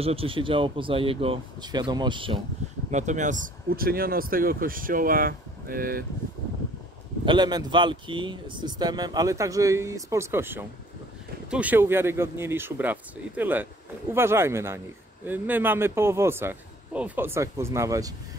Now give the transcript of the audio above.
Rzeczy się działo poza jego świadomością. Natomiast uczyniono z tego kościoła element walki z systemem, ale także i z polskością. Tu się uwiarygodnili szubrawcy i tyle. Uważajmy na nich. My mamy po owocach poznawać.